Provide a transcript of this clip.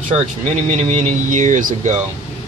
Church many, many, many years ago.